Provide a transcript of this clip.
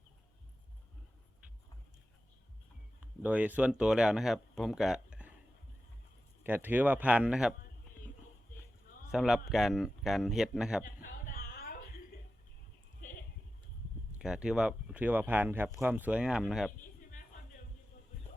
โดยส่วนตัวแล้วนะครับ ผมก็ ถือว่าผ่านนะครับ สำหรับการเฮ็ดนะครับ ก็ถือว่าผ่านครับ ความสวยงามนะครับ